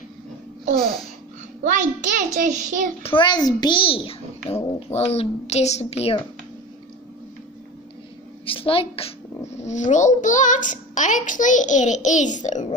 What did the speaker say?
Oh, why did I press B? No, will disappear. It's like Roblox. Actually, it is.